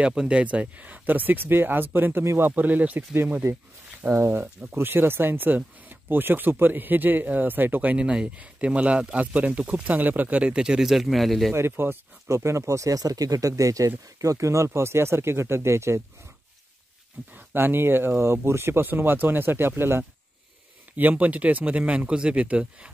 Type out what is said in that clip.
आपण द्यायचं आहे. तर 6B आजपर्यंत मी वापरलेल्या 6Bमध्ये कृषी रसायनचं पोषक सुपर हे जे सायटोकायनिन आहे ते मला आजपर्यंत खूप चांगल्या प्रकारे त्याचे रिझल्ट मिळालेले आहेत. पायरीफॉस, प्रोपेनोफॉस यासारखे घटक द्यायचे आहेत किंवा क्युनॉलफॉस यासारखे घटक द्यायचे आहेत. आणि बुरशीपासून वाचवण्यासाठी आपल्याला M45मध्ये मॅन्कोझेब येतं.